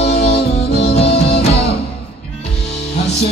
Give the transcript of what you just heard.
I said.